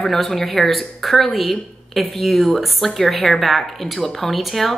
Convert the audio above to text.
Ever notice when your hair is curly, if you slick your hair back into a ponytail,